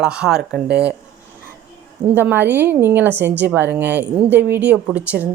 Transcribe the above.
அழகாக இருக்குண்டு. இந்த மாதிரி நீங்களும் செஞ்சு பாருங்கள். இந்த வீடியோ பிடிச்சிருந்தா.